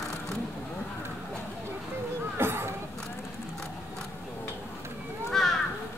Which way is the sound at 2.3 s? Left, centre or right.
Right.